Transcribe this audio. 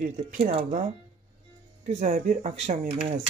Bir de pilavla güzel bir akşam yemeği hazır.